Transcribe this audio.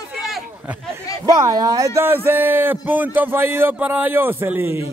Vaya, entonces, punto fallido para Jocelyn.